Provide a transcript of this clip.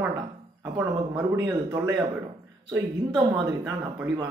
மாட்டான். அப்போ நமக்கு மறுபடியும் அது தொல்லையாக போயிடும். ஸோ இந்த மாதிரி தான் நான் பழி வாங்க.